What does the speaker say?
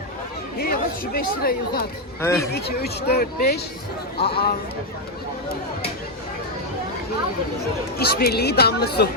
Hey yavaş şu 5 lirayı uzat. 1, 2, 3, 4, 5. Aa. İşbirliği damla su.